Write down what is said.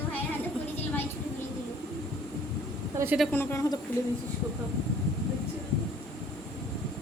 ভাইয়ের হাতে পড়েছিল, ভাই ছুটে ফেলে দিল। তাহলে সেটা কোনো কারণে হয়তো খুলে দিয়েছিস কোথাও, দেখছি।